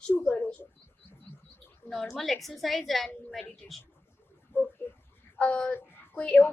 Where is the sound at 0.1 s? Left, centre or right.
Left.